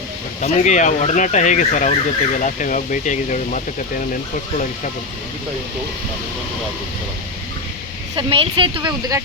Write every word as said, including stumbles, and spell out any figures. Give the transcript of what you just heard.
ತಮಗೆ ಯಾವ ಒಡನಾಟ ಹೇಗೆ ಸರ್ ಅವ್ರ ಜೊತೆಗೆ? ಲಾಸ್ಟ್ ಟೈಮ್ ಯಾವಾಗ ಭೇಟಿಯಾಗಿದ್ರೆ, ಅವ್ರ ಮಾತುಕತೆಯನ್ನು ನೆನಪಿಸ್ಕೊಳ್ಳೋಕೆ ಇಷ್ಟಪಡ್ತೀನಿ. ಖಂಡಿತ ಇತ್ತು. ನಾನು ಇನ್ನೊಂದಿನ ಅದು ವಿಚಾರ. ಸರ್, ಮೇಲ್ಸೇತುವೆ ಉದ್ಘಾಟನೆ.